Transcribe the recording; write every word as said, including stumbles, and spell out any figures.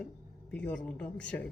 Bir yoruldum şöyle.